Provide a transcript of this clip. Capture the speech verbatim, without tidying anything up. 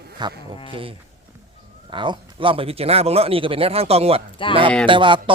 ครับโอเค เอาลองไปพิจารณาเบิ่งเนาะนี่ก็เป็นแนวทางต่องวด จ้ะ นะครับแต่ว่า